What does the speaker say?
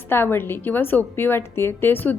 आवडली किंवा सोपी वाटते ते सुद्धा.